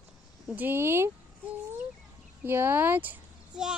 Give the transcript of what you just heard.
G H.